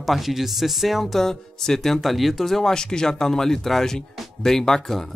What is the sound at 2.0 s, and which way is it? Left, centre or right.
Speech, centre.